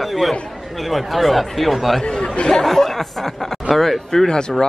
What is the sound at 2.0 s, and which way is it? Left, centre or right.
Speech, left.